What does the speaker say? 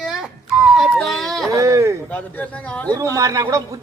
அத்தா. ஏய், என்னங்க? உருவம் மாறினா கூட புத்தி.